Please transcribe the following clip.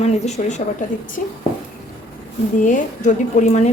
এই যে সরিষা বাটা দিচ্ছি, দিয়ে যদি পরিমাণে।